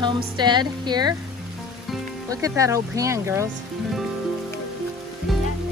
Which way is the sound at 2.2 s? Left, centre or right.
Centre.